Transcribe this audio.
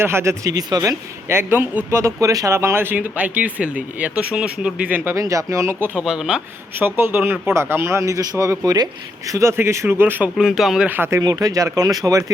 হাজার three piece পাবেন। একদম উৎপাদক করে সারা বাংলাদেশে কিন্তু পাইকারি সেল দিই। এত সুন্দর সুন্দর ডিজাইন পাবেন যে আপনি অন্য কোথাও পাবেন না। সকল ধরনের প্রোডাক্ট আমরা নিজস্বভাবে করে সুতা থেকে শুরু করে সবগুলো কিন্তু আমাদের হাতের মুঠোয়, যার কারণে সবার থেকে।